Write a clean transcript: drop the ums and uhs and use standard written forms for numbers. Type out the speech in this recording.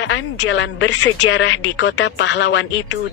Jalan bersejarah di kota pahlawan itu.